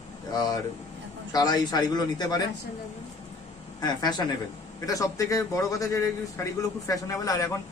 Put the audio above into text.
আর তারা এই শাড়িগুলো নিতে পারেন। হ্যাঁ, ফ্যাশনেবল। এটা সব থেকে বড় কথা যে এই শাড়িগুলো খুব ফ্যাশনেবল। আর এখন।